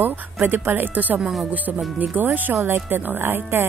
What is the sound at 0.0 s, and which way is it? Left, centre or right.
Speech, right.